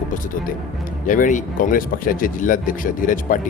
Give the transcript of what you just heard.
उपस्थित होते. यावेळी काँग्रेस पक्षाचे जिल्हाध्यक्ष धीरज पाटील.